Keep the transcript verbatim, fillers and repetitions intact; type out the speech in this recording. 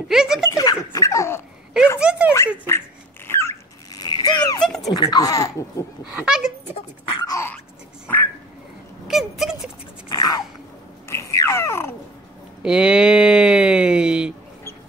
এই।